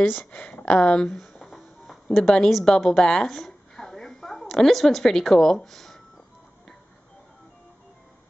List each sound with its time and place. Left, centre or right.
0.0 s speech: left
1.1 s music: centre
2.1 s a woman's voice: centre
3.3 s a sound: centre